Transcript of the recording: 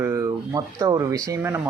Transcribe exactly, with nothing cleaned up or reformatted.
மொத்த ஒரு விஷயமே நம்ம.